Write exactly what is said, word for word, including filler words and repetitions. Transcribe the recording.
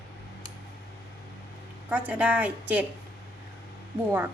ก็จะได้ เจ็ด บวก